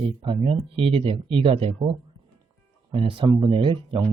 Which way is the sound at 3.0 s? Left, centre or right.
Centre.